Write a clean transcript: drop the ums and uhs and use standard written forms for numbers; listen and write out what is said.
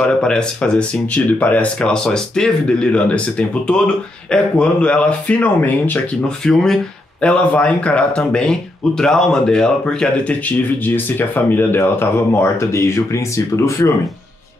Parece fazer sentido e parece que ela só esteve delirando esse tempo todo, é quando ela finalmente, aqui no filme, ela vai encarar também o trauma dela, porque a detetive disse que a família dela estava morta desde o princípio do filme.